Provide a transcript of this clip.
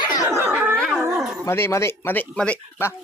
മതി മതി മതി മതി, വാ.